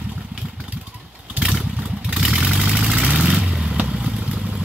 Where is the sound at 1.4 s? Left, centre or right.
Centre.